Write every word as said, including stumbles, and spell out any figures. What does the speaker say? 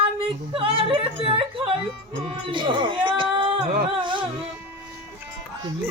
আমি কারে দেখাই খুলিয়া।